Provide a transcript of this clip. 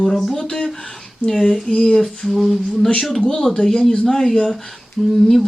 Работы. И насчет голода я не знаю, я не